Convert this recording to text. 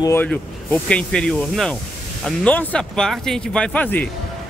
Olho ou porque é inferior. Não. A nossa parte a gente vai fazer.